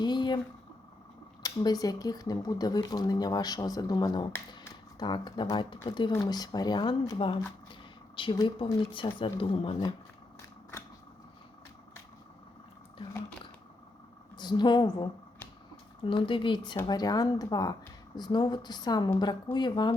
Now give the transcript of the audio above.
Дії, без яких не буде виповнення вашого задуманого. Так, давайте подивимось варіант 2. Чи виповниться задумане? Так. Знову. Ну, дивіться, варіант 2. Знову те саме, бракує вам.